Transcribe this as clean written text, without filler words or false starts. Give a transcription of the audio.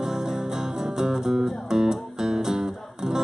(no speech)